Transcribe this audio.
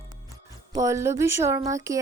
Pallavi শর্মাকে।